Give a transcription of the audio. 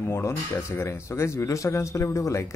Mode on कैसे करें। So guys, video start करने से पहले वीडियो को लाइक।